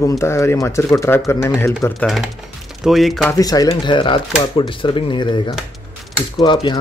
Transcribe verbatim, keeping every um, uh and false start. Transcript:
घूमता है और ये मच्छर को ट्रैप करने में हेल्प करता है। तो ये काफ़ी साइलेंट है, रात को आपको डिस्टर्बिंग नहीं रहेगा। इसको आप यहाँ।